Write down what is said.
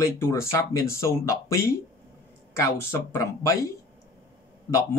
លេខទូរស័ព្ទមាន012 98 11។